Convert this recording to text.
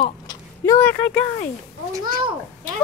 No, that guy died. Oh no.